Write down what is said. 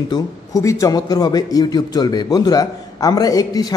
কিন্তু খুবই চমৎকারভাবে ইউটিউব চলবে। বন্ধুরা, আমরা একটি